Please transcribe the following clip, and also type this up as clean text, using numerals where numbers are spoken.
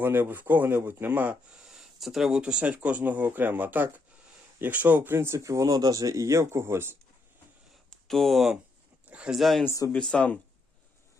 В кого-небудь нема. Це треба уточняти кожного окремо. А так, якщо в принципі воно навіть і є в когось, то хазяїн собі сам.